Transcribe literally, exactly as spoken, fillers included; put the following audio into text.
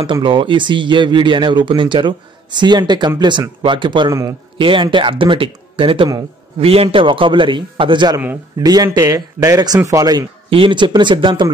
సిద్ధాంతంలో ఈ సిఏవిడి అనేవి రూపొందించారు. సి అంటే కంప్లీషన్ వాక్యపూరణము, ఏ అంటే అర్థమెటిక్ గణితము, వి అంటే వొకాబులరీ పదజాలము, డి అంటే డైరెక్షన్ ఫాలోయింగ్. ఈయన చెప్పిన సిద్ధాంతంలో.